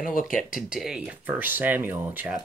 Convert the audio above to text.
Going to look at today, 1 Samuel chapter.